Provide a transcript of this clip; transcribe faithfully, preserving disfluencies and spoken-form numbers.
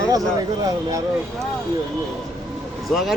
আরো।